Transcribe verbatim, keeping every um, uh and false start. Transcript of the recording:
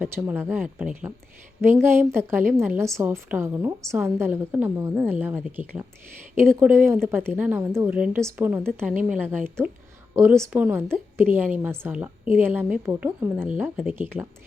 பச்சை மிளகா ஆட் பண்ணிக்கலாம். வெங்காயம் தக்காளியும் நல்லா சாஃப்ட் ஆகணும். ஸோ அந்த அளவுக்கு நம்ம வந்து நல்லா வதக்கிக்கலாம். இது கூடவே வந்து பார்த்திங்கன்னா நான் வந்து ஒரு ரெண்டு ஸ்பூன் வந்து தனி மிளகாய் தூள், ஒரு ஸ்பூன் வந்து பிரியாணி மசாலா, இது எல்லாமே போட்டு நம்ம நல்லா வதக்கிக்கலாம்.